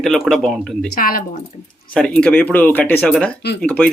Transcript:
లో కూడా బాగుంటుంది. చాలా బాగుంటుంది. సరే, ఇంకా వేపుడు కట్టేసావు కదా, ఇంకా పొయ్యి.